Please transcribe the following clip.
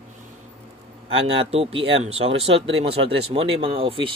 Ang 2 PM. So ang result diri, mga swertres, mo ni mga official.